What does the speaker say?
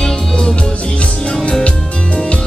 Opposition.